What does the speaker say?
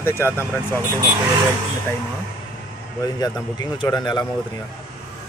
అయితే చేద్దాం ఫ్రెండ్స్. 1:37 అవుతుంది టైము. భోజనం చేద్దాం. బుకింగ్ చూడండి ఎలా మోగుతున్నాయో.